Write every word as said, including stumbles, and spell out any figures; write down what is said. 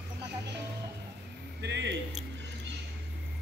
Três.